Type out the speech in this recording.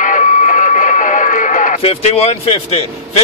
5150.